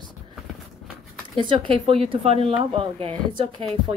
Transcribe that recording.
It's okay for you to fall in love again. It's okay for